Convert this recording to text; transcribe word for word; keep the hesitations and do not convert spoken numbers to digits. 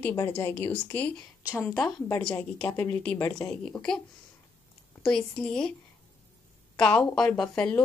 बढ़ जाएगी, उसकी क्षमता बढ़ जाएगी, कैपेबिलिटी बढ़ जाएगी। ओके, तो इसलिए काउ और बफेलो।